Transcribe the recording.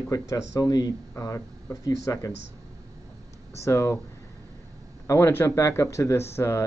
Quick test, it's only a few seconds. So I want to jump back up to this